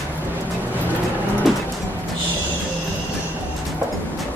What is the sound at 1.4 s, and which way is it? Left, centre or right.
Music, centre.